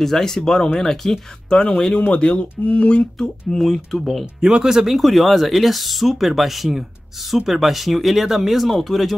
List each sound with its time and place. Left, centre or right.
0.0 s speech: centre
2.1 s speech: left
2.5 s speech: left
3.2 s speech: centre
4.4 s speech: centre